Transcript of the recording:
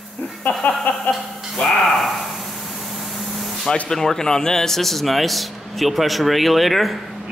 Wow. Mike's been working on this. This is nice. Fuel pressure regulator.